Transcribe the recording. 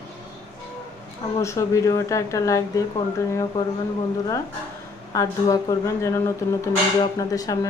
অবশ্য ভিডিওটা একটা লাইক দিয়ে কন্টিনিউ করবেন বন্ধুরা, আর দোয়া করবেন যেন নতুন নতুন ভিডিও আপনাদের সামনে।